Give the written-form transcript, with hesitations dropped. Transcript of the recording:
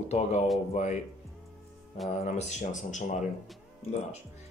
Toga, ovaj, namestiš jednostavno članarinu. Znaš.